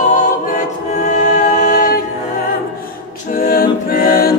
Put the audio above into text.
Betlejem, czym prędzej.